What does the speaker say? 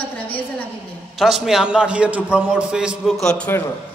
A través de la Biblia. Trust me, I'm not here to promote Facebook or Twitter.